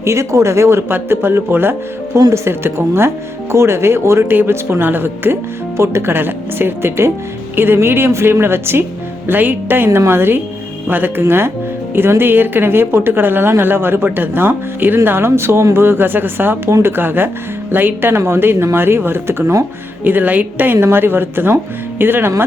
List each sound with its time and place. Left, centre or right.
0.0 s speech: right
20.1 s speech: right